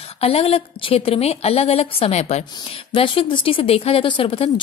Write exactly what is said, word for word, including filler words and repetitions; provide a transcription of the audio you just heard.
अलग अलग क्षेत्र में अलग अलग समय पर। वैश्विक दृष्टि से देखा जाए तो सर्वप्रथम।